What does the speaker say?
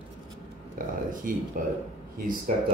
The Heat, but he's stepped